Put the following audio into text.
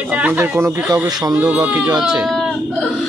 আপনাদের কোনো কি কাউকে সন্দেহ বা কিছু আছে?